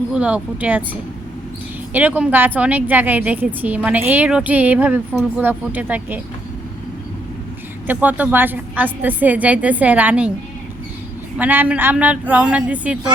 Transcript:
ফুলগুলো ফুটে আছে। এরকম গাছ অনেক জায়গায় দেখেছি, মানে এই রোডে এইভাবে ফুলগুলো ফুটে থাকে। তো কত বাস আসতেছে যাইতেছে রানিং, মানে আমরা রওনা দিছি তো।